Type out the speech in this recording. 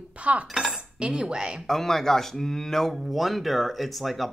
Pox anyway. Oh my gosh, no wonder it's like a